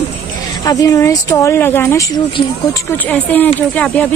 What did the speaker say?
अभी उन्होंने स्टॉल लगाना शुरू किए, कुछ कुछ ऐसे हैं जो कि अभी अभी।